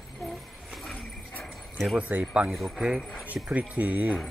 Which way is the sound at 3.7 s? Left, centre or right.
Right.